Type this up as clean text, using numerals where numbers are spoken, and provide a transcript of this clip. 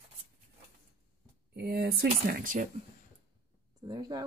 Yeah, Sweet Snacks, yep. So there's that.